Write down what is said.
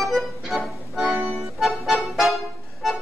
(no speech)